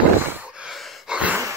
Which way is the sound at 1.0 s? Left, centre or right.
Centre.